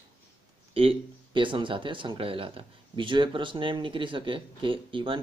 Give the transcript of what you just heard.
એ passion સાથે સંકળાયેલા હતા. બીજો એક પ્રશ્ન એમ નીકળી શકે કે ઇવાન